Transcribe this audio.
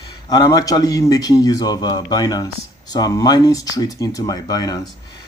And I'm actually making use of Binance. So I'm mining straight into my Binance.